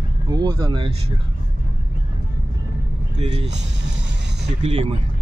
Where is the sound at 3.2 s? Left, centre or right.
Right.